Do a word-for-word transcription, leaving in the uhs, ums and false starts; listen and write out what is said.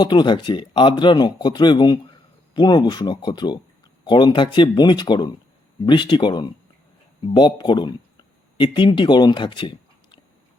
নক্ষত্র থাকছে আদ্রা নক্ষত্র এবং পুনর্বসু নক্ষত্র। করণ থাকছে বণিজকরণ, বৃষ্টিকরণ, বপকরণ, এই তিনটি করণ থাকছে।